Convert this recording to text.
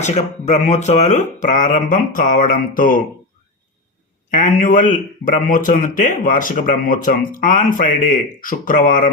వార్షిక బ్రహ్మోత్సవాలు ప్రారంభం కావడంతో. యాన్యువల్ బ్రహ్మోత్సవం అంటే వార్షిక బ్రహ్మోత్సవం. ఆన్ ఫ్రైడే, శుక్రవారం.